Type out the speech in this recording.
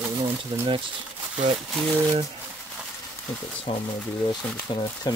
Moving on to the next fret here. I think that's how I'm going to do this. I'm just going to come